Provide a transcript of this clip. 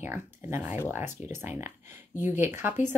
Here, and then I will ask you to sign that. You get copies.